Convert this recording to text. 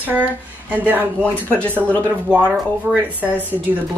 And then I'm going to put just a little bit of water over it. It says to do the